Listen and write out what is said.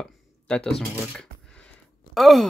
That doesn't work. Oh!